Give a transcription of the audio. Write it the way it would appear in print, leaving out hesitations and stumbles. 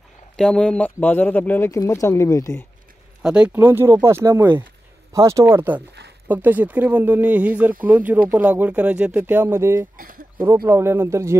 त्यामुळे बाजारात आपल्याला किंमत चांगली मिळते. आता एक क्लोनची रोपं असल्यामुळे फास्ट वाढतात. फक्त शेतकरी बंधूंनी ही जर क्लोनची रोपं लागवड करायची आहे तर त्यामध्ये रोप लावल्यानंतर.